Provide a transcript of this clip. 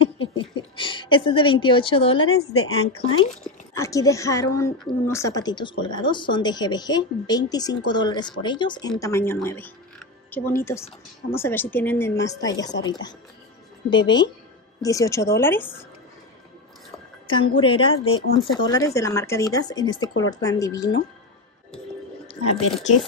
Este es de $28 de Anne Klein. Aquí dejaron unos zapatitos colgados, son de GBG, $25 por ellos en tamaño 9. Qué bonitos. Vamos a ver si tienen en más tallas ahorita. Bebé, $18. Cangurera de $11 de la marca Adidas en este color tan divino. A ver qué